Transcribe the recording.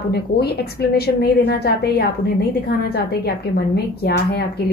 उन्हें कोई एक्सप्लेनेशन नहीं देना चाहते या आप उन्हें नहीं दिखाना चाहते कि आपके मन में क्या है आपके लिए।